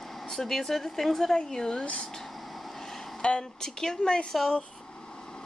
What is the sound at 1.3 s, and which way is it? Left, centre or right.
Speech, centre.